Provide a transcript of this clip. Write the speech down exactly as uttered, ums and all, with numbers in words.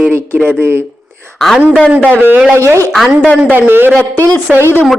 இருக்கிறது. அந்தந்த வேலையை அந்தந்த நேரத்தில் செய்து.